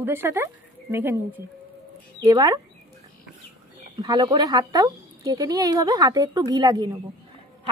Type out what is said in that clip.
দুধের সাথে মেখে নিয়েছি। এবার ভালো করে হাতটাও কেটে নিয়ে এইভাবে হাতে একটু ঘি লাগিয়ে নেবো।